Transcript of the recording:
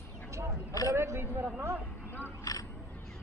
मतलब एक बीच में रखना।